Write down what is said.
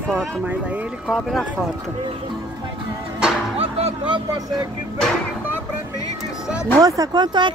Foto, mas aí ele cobra a foto. Moça, quanto é